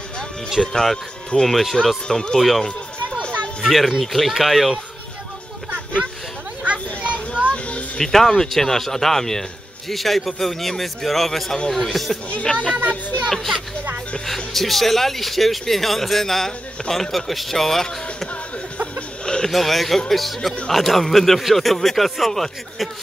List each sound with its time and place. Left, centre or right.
0.7 s speech: centre
2.0 s speech: centre
2.3 s speech: centre
3.6 s speech: centre
6.6 s a sound: right
7.4 s music: left
8.0 s speech: centre
14.2 s speech: centre
18.9 s chicken: left
19.4 s speech: centre